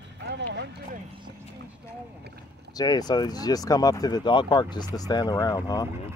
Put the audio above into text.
I'm 116 stone. Jay, so you just come up to the dog park just to stand around, huh?